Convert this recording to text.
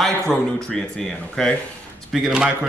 Micronutrients in, okay? Speaking of